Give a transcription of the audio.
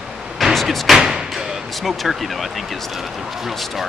Brisket's good. The smoked turkey, though, I think is the real star.